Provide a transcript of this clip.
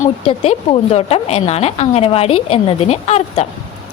മുറ്റത്തെ പൂന്തോട്ടം എന്നാണ് അംഗനവാടി എന്നതിന് അർത്ഥം.